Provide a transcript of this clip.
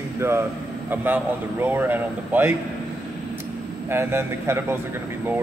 The amount on the rower and on the bike. And then the kettlebells are going to be lower.